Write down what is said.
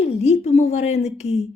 Ліпимо вареники.